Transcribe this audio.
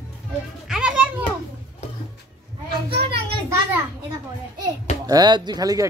হ্যাঁ, তুই খালি।